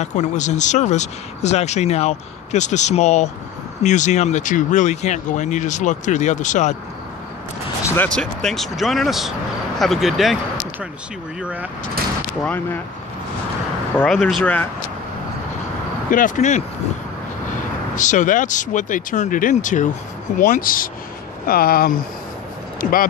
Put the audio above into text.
When it was in service, is actually now just a small museum that you really can't go in. You just look through the other side. So that's it. Thanks for joining us. Have a good day. I'm trying to see where you're at, where I'm at, where others are at. Good afternoon. So that's what they turned it into. Once Bob